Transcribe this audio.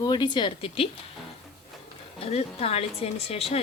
പൊടി ചേർത്തിട്ട് അത് താളിച്ചതിന് ശേഷം.